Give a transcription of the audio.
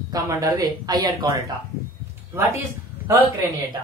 Come under the higher Chordata. What is Acraniata?